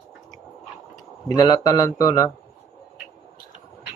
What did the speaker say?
Binalatan lang to na.